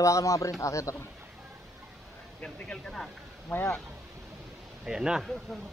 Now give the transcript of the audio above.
Hawakan mga pre, akit ako. Vertical ka na. Maya. Ayan na.